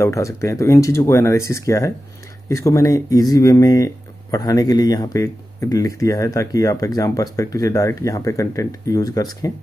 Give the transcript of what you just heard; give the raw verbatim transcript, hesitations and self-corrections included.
उठा सकते हैं। तो इन चीज़ों को एनालिसिस किया है। इसको मैंने इजी वे में पढ़ाने के लिए यहाँ पे लिख दिया है ताकि आप एग्जाम पर्सपेक्टिव से डायरेक्ट यहाँ पे कंटेंट यूज कर सकें।